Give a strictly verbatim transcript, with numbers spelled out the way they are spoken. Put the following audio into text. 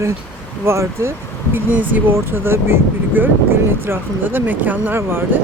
Vardı. Bildiğiniz gibi ortada büyük bir göl, gölün etrafında da mekanlar vardı.